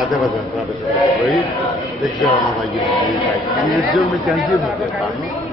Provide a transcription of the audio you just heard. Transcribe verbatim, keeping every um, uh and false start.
Κατέβαζαν τράπεζα το πρωί, δεν ξέρω αν θα γίνουν ή θα γίνουν, δεν ξέρουμε και αν γίνονται πάνω.